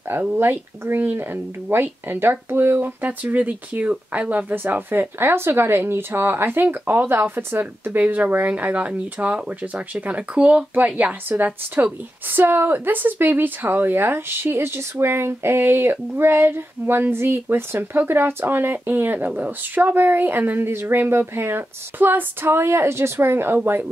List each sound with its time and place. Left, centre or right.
0.4 s speech: right
11.2 s speech: right